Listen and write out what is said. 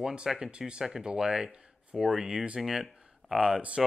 1 second, 2 second delay for using it. So